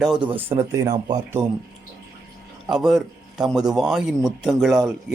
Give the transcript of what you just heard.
2வது வசனத்தை நாம் பார்த்தோம். அவர் தமது வாயின் முத்தங்களால்.